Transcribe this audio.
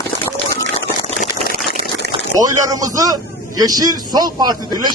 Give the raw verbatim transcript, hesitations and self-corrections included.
Oylarımızı Yeşil Sol Parti.